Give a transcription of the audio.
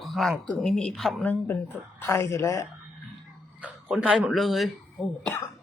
ข้างหลังตึกนี้มีอีกผับนึงเป็นไทยเสร็จแล้ว คนไทยหมดเลย โอ้